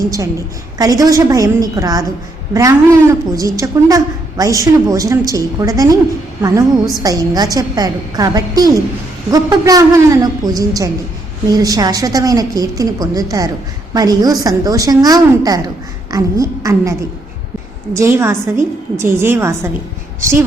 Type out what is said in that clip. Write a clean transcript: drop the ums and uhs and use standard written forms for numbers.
పూజించండి, కలిదోష భయం నీకు రాదు. బ్రాహ్మణులను పూజించకుండా వైశ్యులు భోజనం చేయకూడదని మనువు స్వయంగా చెప్పాడు. కాబట్టి గొప్ప బ్రాహ్మణులను పూజించండి, మీరు శాశ్వతమైన కీర్తిని పొందుతారు మరియు సంతోషంగా ఉంటారు అని అన్నది. జై వాసవి, జై జై వాసవి. శ్రీ.